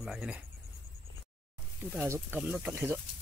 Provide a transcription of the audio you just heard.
Lai ni. Tuta zuk kamna tak hi chu.